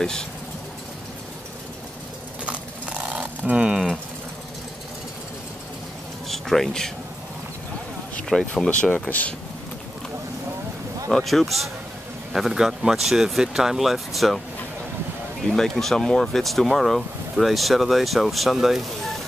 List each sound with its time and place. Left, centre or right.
0.0 s speech: centre
2.4 s a sound: right
6.2 s a sound: centre
8.3 s speech: centre
8.6 s speech: left
11.1 s speech: centre
15.4 s speech: centre